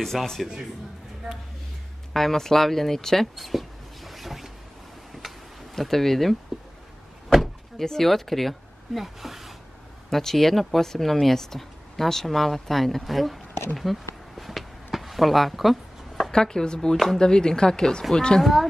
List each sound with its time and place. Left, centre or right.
0.1 s speech: centre
2.1 s speech: centre
3.3 s writing: centre
5.1 s a sound: centre
5.8 s speech: centre
7.8 s speech: centre
8.1 s speech: centre
10.0 s speech: centre
13.7 s a sound: centre
16.3 s speech: left
18.4 s speech: centre